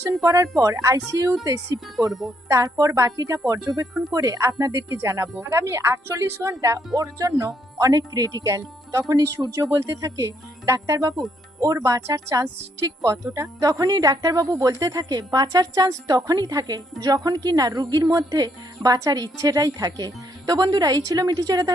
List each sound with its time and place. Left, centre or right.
0.2 s speech: right
2.0 s speech: centre
2.5 s speech: right
4.1 s a woman's voice: right